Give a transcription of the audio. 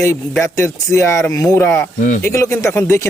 এই বেতের চেয়ার, মোড়া, এগুলো কিন্তু এখন দেখি।